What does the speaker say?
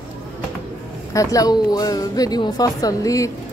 هتلاقوا فيديو مفصل ليه.